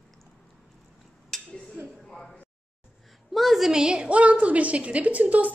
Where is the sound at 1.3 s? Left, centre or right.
Centre.